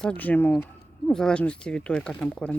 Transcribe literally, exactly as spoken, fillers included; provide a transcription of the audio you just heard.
Саджуємо, ну, в залежності від того, яка там коренева.